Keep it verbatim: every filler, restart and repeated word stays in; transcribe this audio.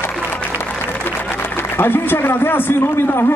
A gente agradece em nome da Rua.